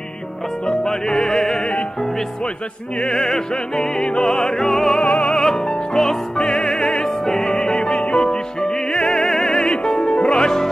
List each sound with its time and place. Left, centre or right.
0.8 s music: centre
3.0 s music: centre
4.9 s music: left